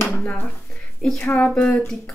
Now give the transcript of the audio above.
Nach. Ich habe die